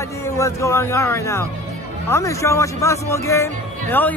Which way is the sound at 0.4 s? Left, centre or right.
Centre.